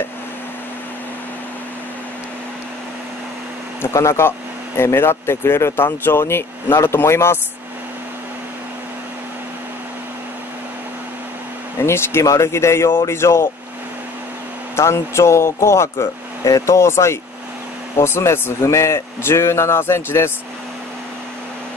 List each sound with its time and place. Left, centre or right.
3.8 s speech: left
11.8 s speech: left
14.8 s speech: left